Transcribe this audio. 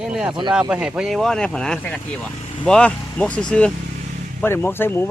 เนื้อเพิ่นว่าเอาไปให้พ่อใหญ่วอแน่พุ่นนะ ใส่กะทิบ่ บ่หมกซื่อๆบ่ได้หมกใส่หมู